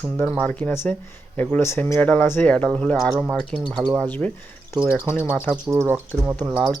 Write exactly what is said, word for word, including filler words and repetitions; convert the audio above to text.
সুন্দর মার্কিন আছে। এগুলো সেমি অ্যাডাল আছে, অ্যাডাল হলে আরও মার্কিন ভালো আসবে। তো এখনই মাথা পুরো রক্তের মতন লাল।